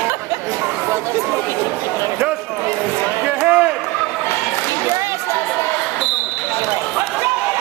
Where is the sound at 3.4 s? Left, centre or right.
Centre.